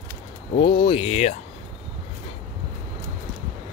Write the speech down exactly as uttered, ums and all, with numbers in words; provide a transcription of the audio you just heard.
Oh yeah.